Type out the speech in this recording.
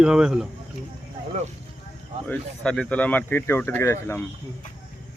কিভাবে হলো? ওই সালিতলার মাঠ থেকে টেউটের দিকে যাচ্ছিলাম।